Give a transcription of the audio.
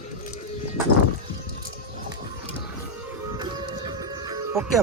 Okay.